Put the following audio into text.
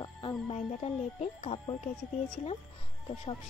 বারান্দাটা লেপে কাপড় কেচে দিয়েছিলাম। তো সব।